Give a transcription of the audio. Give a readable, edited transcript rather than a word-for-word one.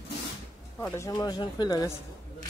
Partition মার্টিশন খুলে গেছে।